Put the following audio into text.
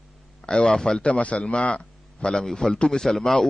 Ayiwa, faltamasa alma, faltumisa alma'u.